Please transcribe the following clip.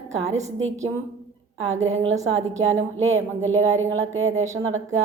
കാര്യസിദ്ധിക്കും ആഗ്രഹങ്ങൾ സാധിക്കാനും അല്ലേ, മംഗല്യകാര്യങ്ങളൊക്കെ ഏകദേശം നടക്കുക.